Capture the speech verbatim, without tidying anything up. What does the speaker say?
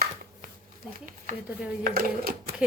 দেখি ভেতরে ওই যে যে।